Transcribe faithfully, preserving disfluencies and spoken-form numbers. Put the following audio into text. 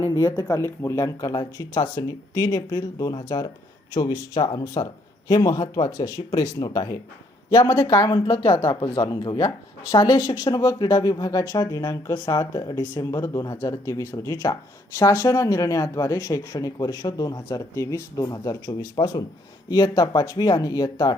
नियतकालिक मूल्यांकनाची चाचणी तीन एप्रिल दोन हजार चोवीसच्या अनुसार हे महत्त्वाचे अशी प्रेस नोट आहे. यामध्ये काय म्हटलं ते आता आपण जाणून घेऊया. शालेय शिक्षण व क्रीडा विभागाच्या दिनांक सात डिसेंबर दोन हजार तेवीस रोजीच्या शासन निर्णयाद्वारे शैक्षणिक वर्ष दोन हजार तेवीस दोन हजार चोवीसपासून इयत्ता पाचवी आणि इयत्ता.